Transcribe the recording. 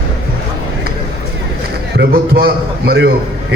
ప్రభుత్వ మరియు.